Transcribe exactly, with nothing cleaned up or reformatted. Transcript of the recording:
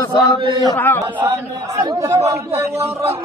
صبيح.